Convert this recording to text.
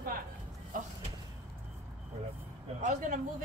Ugh. I was gonna move.